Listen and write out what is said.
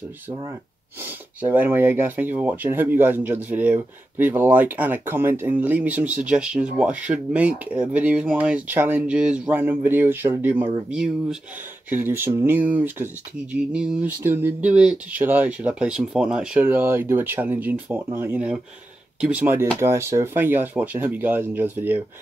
It's alright. So anyway, yeah, guys, thank you for watching. Hope you guys enjoyed this video. Please leave a like and a comment and leave me some suggestions what I should make videos wise, challenges, random videos. Should I do my reviews? Should I do some news? Because it's TG News, still need to do it. Should I play some Fortnite? Should I do a challenge in Fortnite? You know, give me some ideas, guys. So thank you guys for watching. Hope you guys enjoyed this video.